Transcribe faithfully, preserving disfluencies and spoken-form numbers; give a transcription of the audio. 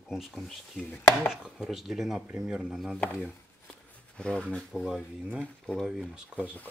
Японском стиле. Книжка разделена примерно на две равные половины. Половина сказок.